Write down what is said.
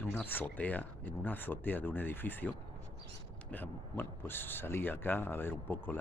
En una azotea de un edificio. Bueno, pues salí acá a ver un poco.